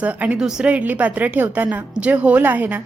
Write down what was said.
आणि दुसरं इडली पात्र ठेवताना जे होल आहे ना.